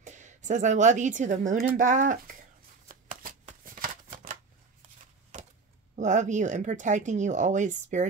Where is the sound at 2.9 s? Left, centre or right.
Right.